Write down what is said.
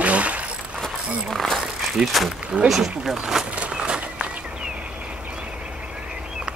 Jo. Śliczny. Weź już powiedzmy.